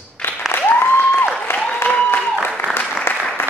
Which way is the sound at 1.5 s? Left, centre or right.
Left.